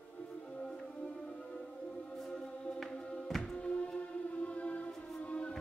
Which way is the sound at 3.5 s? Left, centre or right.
Left.